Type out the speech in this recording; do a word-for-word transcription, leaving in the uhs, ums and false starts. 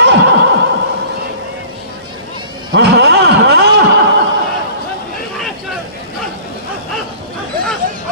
ఆహా, ఆహా.